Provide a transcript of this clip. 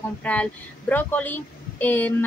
Comprar brócoli,